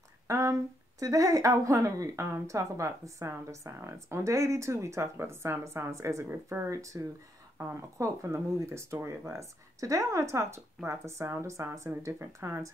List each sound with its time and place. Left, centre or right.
0.3 s a woman's voice: right
6.2 s speech: right
6.7 s a woman's voice: right